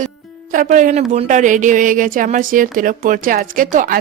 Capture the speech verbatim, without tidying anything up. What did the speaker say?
তারপর এখানে বোনটাও রেডি হয়ে গেছে, আমার সেও তিলক পড়ছে আজকে। তো।